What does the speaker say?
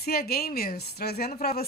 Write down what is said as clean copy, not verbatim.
Games, trazendo para